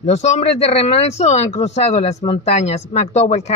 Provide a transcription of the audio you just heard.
Los hombres de remanso han cruzado las montañas. McDowell.